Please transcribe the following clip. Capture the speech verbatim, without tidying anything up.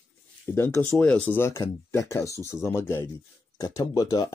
Idan ka soya su, za ka daka su su zama gari. Ka tabbata.